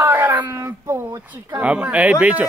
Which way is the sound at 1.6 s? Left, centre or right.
Centre.